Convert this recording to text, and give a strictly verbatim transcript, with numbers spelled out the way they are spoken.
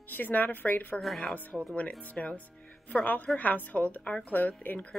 She's not afraid for her household when it snows, for all her household are clothed in